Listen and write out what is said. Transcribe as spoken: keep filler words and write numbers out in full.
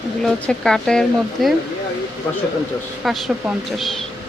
এগুলো হচ্ছে কাটায়ের মধ্যে। পাঁচশো পঞ্চাশ। পাঁচশো পঞ্চাশ।